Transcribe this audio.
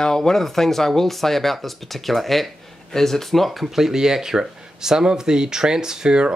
Now, one of the things I will say about this particular app is it's not completely accurate. Some of the transfer